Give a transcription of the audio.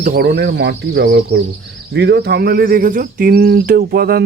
ধরনের মাটি ব্যবহার করব। ভিডিও থাম্বনেলে দেখেছো, তিনটে উপাদান।